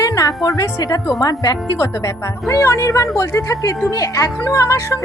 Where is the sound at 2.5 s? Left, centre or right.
Left.